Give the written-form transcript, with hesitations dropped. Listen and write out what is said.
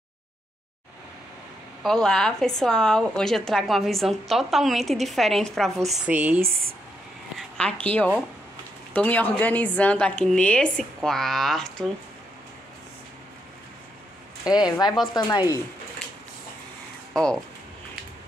Olá, pessoal! Hoje eu trago uma visão totalmente diferente para vocês. Aqui, ó, tô me organizando aqui nesse quarto. É, vai botando aí. Ó.